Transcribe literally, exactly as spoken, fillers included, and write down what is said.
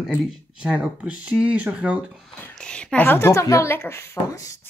En die zijn ook precies zo groot. Als een Maar houdt dat dan dopje. Wel lekker vast?